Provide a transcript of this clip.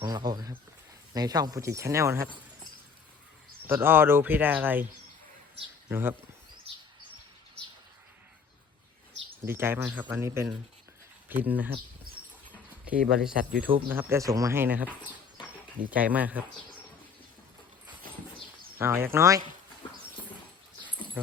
ของเรานะครับ ในช่องฟูจิ Channel นะครับ ต้นอ้อดูพี่ได้อะไร ดูครับ ดีใจมากครับ อันนี้เป็น pin นะครับ ที่บริษัท YouTube นะครับ ได้ส่งมาให้นะครับ ดีใจมากครับ เอาอยากน้อย